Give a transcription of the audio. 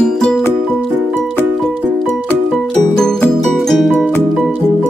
(no speech)